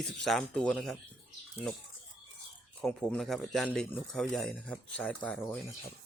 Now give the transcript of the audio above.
23 ตัวนะครับ นก ของผมนะครับ อาจารย์เดชนกเขาใหญ่นะครับ สายป่าร้อยนะครับ